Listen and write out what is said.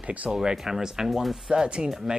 Megapixel rear cameras and one 13